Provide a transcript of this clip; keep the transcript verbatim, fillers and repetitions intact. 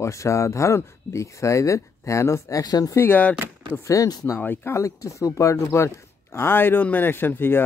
অসাধারণ big সাইজের Thanos action figure. তো friends, now I collect super duper Iron Man action figure.